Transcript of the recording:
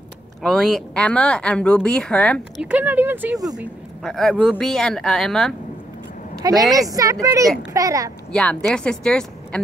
Only Emma and Ruby, her. You cannot even see Ruby. Ruby and Emma. Her name is separately Preta. Yeah, they're sisters. And